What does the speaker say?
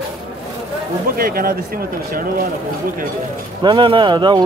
اوبه کوي که نه د سیمو ته چاړه واله، خو اوبه کوي بیا. نه نه نه، دا.